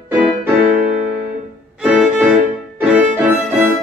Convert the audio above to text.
(no speech)